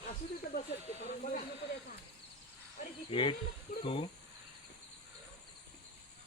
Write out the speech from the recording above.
82.